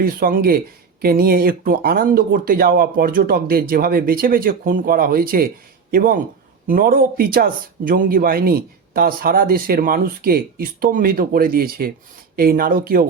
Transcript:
সঙ্গে কে নিয়ে একটু আনন্দ করতে যাওয়া পর্যটকদের যেভাবে বেছে বেছে খুন করা হয়েছে এবং নরপিশাচ জঙ্গি বাহিনী, তা সারা দেশের মানুষকে স্তম্ভিত করে দিয়েছে। এই নারকীয়।